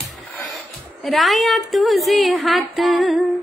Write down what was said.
राया तुझे हात.